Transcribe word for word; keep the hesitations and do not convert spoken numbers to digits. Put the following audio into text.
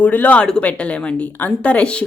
గుడిలో అడుగు పెట్టలేమండి, అంత రష్.